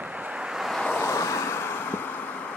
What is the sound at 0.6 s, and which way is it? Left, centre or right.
Vehicle, centre.